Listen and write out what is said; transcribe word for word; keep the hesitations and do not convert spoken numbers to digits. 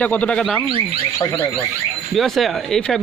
এটা কত টাকা দাম? ছয়শো টাকা গজ। ভিউয়ার্স, এই।